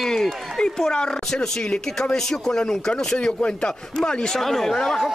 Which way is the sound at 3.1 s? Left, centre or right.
Left.